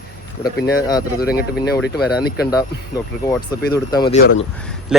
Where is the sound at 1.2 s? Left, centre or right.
Left.